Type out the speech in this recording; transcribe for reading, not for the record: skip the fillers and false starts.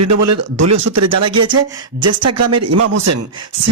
তৃণমূলের দলীয় সূত্রে জানা গিয়েছে, জ্যেষ্ঠা গ্রামের ইমাম হোসেন।